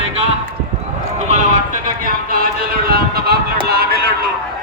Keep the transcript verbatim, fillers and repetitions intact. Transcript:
आहे का? तुम्हाला वाटतं का की आमचा आजा लढला, आमचा बाप लढला, आम्ही लढलो?